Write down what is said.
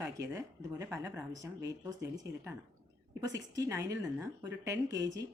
ആക്കിയത് ഇതുപോലെ പല പ്രാവശ്യം weight loss journey ചെയ്തിട്ടാണ്. ഇപ്പോൾ 69-ൽ നിന്ന് ഒരു 10 kg.